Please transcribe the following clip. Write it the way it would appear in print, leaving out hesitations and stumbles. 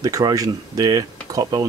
The corrosion there quite well.